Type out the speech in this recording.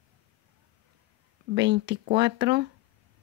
24.